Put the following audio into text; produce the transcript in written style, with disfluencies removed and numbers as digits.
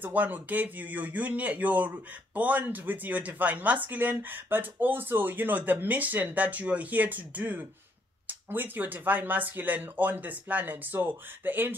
The one who gave you your union, your bond with your divine masculine, but also, you know, the mission that you are here to do with your divine masculine on this planet. So the angel